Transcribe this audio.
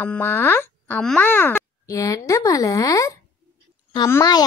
அம்மா, அம்மா. என்ன மலர்? அம்மா.